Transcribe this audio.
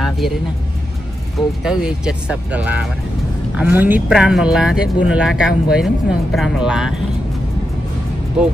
ទៀតទេណាបូកទៅវា70ដុល្លារបាទអាមួយនេះ5ដុល្លារទៀត4ដុល្លារ98ហ្នឹងស្មើ5ដុល្លារបូក។